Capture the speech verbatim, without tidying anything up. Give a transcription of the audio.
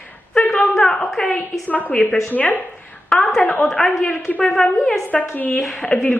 Wygląda ok i smakuje pysznie. A ten od Angielki, powiem Wam, nie jest taki wilgotny.